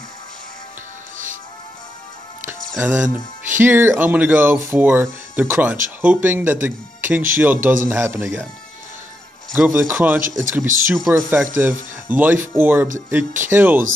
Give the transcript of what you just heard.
And then here, I'm going to go for the Crunch, hoping that the King Shield doesn't happen again. Go for the Crunch. It's going to be super effective. Life Orbed. It kills.